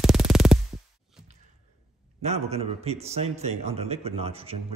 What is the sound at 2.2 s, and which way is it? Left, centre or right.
A man's voice, right.